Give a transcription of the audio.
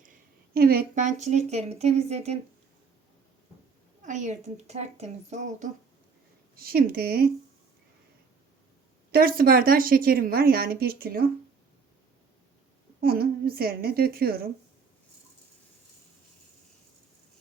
Evet, ben çileklerimi temizledim. Ayırdım, tertemiz oldu. Şimdi 4 su bardağı şekerim var, yani 1 kilo. Onu üzerine döküyorum.